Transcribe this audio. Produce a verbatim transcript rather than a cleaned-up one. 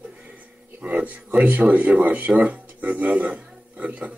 Вот. Кончилась зима, все, теперь надо это.